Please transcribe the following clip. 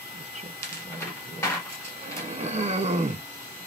Let's check the light here.